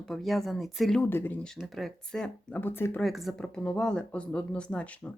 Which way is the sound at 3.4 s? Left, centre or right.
Centre.